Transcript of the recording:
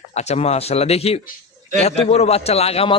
আচ্ছা মাশাআল্লাহ, দেখি এত বড় বাচ্চা লাগা।